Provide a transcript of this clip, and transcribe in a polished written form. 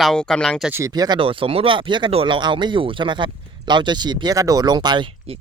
เรากำลังจะฉีดเพี้ยกระโดด สมมุติว่าเพี้ยกระโดดเราเอาไม่อยู่ใช่ไหมครับ เราจะฉีดเพี้ยกระโดดลงไปอีก